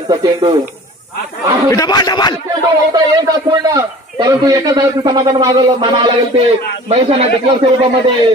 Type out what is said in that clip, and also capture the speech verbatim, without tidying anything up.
चेंडू. Double double. चेंडू होता एक पूर्ण, परंतु एका धावेचं समाधान मागायला मानावं लागेल ते महेशांना डिक्लेअर स्वरूपामध्ये.